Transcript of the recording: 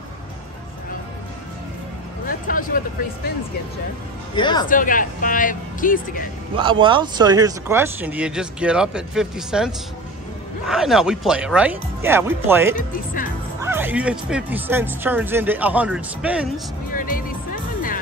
Well, that tells you what the free spins get you. Yeah. You still got 5 keys to get. Well, so here's the question. Do you just get up at 50 cents? I know, we play it, right? Yeah, we play it. 50 cents. It's 50 cents turns into 100 spins. You're at 87 now.